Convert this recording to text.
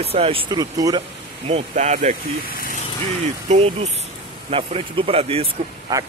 Essa estrutura montada aqui de todos na frente do Bradesco, aqui.